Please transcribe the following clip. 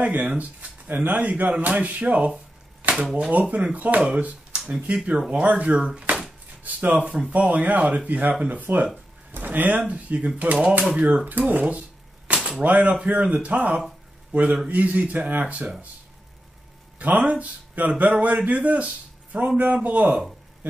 Ends, and now you've got a nice shelf that will open and close and keep your larger stuff from falling out if you happen to flip. And you can put all of your tools right up here in the top where they're easy to access. Comments? Got a better way to do this? Throw them down below.